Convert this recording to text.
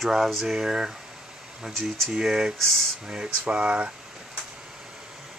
Drives there, my GTX, my X5.